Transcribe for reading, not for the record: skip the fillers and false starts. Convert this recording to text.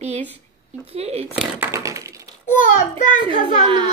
1, 2, 3. Oo, ben kazandım.